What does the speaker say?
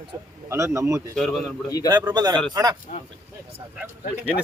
ಅನ್ನೋದು ನಮ್ಮ ಉದ್ದೇಶ.